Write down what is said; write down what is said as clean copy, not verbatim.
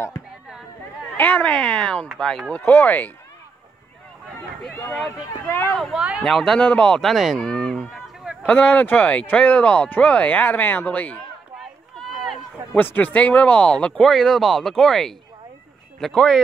Out of bounds by LaCory. Now Dunnan the ball. Dunnan. Put it on to Troy. Troy to the ball. Troy out of bounds the lead. Worcester State with the ball. LaCory to the ball. LaCory. LaCory.